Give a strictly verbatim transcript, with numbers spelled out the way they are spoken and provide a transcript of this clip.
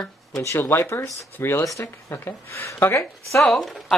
Windshield wipers, realistic, okay. Okay, so.